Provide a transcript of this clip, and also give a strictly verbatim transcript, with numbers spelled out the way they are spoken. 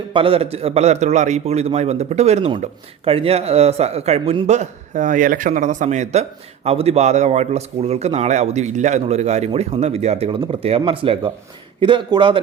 പലതരത്തിൽ പലതരത്തിലുള്ള അറിയിപ്പുകൾ ഇതുമായി ബന്ധപ്പെട്ട് വരുന്നുമുണ്ട്. കഴിഞ്ഞ ആ, സ- കഴി- മുൻപ് ഇലക്ഷൻ നടന്ന സമയത്ത് അവധി ബാധകമായിട്ടുള്ള സ്കൂളുകൾക്ക് നാളെ അവധി ഇല്ല എന്നുള്ളൊരു കാര്യം കൂടി ഒന്ന് വിദ്യാർത്ഥികളൊന്ന് പ്രത്യേകം മനസ്സിലാക്കുക. ഇത് കൂടാതെ.